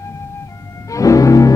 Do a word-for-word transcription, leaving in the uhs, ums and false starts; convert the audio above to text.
(no speech)